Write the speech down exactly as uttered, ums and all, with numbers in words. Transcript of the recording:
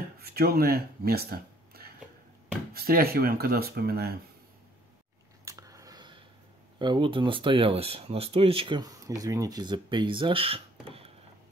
В темное место. Встряхиваем, когда вспоминаем. А вот и настоялась настоечка. Извините за пейзаж.